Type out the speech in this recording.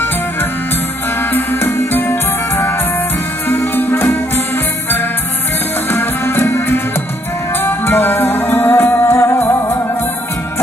หมอ